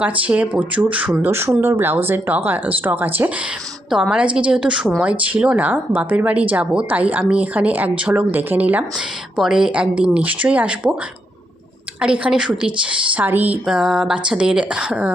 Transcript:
আছে, প্রচুর সুন্দর সুন্দর ব্লাউজের স্টক আছে। তো আমার আজকে যেহেতু সময় ছিল না, বাপের বাড়ি যাব, তাই আমি এখানে এক ঝলক দেখে নিলাম। পরে একদিন নিশ্চয়ই আসবো। আর এখানে সুতির শাড়ি, বাচ্চাদের।